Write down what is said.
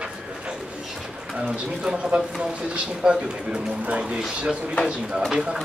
自民党の派閥の政治資金パーティーをめぐる問題で、岸田総理大臣が安倍派の